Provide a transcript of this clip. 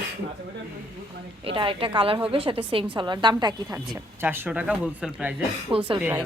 এটা আরেকটা কালার হবে, সাথে সেম সালোয়ার, দামটা একই থাকছে। 400 টাকা হোলসেল প্রাইসে। Wholesale price.